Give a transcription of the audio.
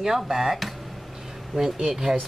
Your back when it has